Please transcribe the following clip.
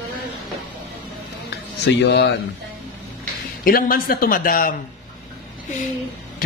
So, yon. Ilang months na to, madam? 3.